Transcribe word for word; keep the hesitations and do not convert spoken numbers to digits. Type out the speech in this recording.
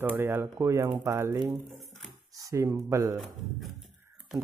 Tutorialku yang paling simple.